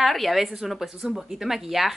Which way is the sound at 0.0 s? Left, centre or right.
Centre.